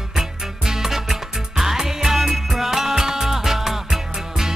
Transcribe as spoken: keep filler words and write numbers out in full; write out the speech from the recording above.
I am proud.